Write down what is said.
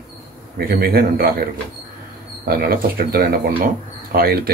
மிக மிக நன்றாக இருக்கும். அதனால் ஃபஸ்ட் எடுத்தால் என்ன பண்ணோம், ஆயில்.